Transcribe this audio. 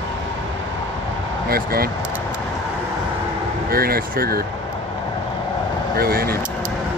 Nice gun. Very nice trigger. Barely any.